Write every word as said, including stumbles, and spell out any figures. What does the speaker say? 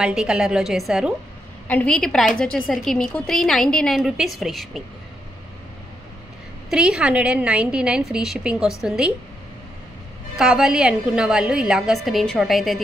Multi కలర్లో చేశారు. And వీటి ప్రైస్ వచ్చేసరికి మీకు three ninety nine rupees free shipping, three hundred and ninety nine free shipping వస్తుంది. కావాలి అనుకున్న వాళ్ళు ఇలాగా స్క్రీన్ షాట్ అయితే.